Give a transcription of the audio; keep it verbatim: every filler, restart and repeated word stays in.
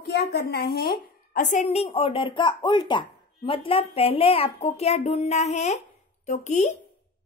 क्या करना है, असेंडिंग ऑर्डर का उल्टा, मतलब पहले आपको क्या ढूंढना है तो कि।